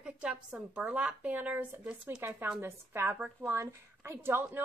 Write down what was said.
Picked up some burlap banners. This week I found this fabric one. I don't know.